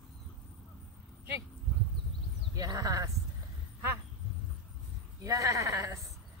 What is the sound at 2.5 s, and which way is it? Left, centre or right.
Speech, right.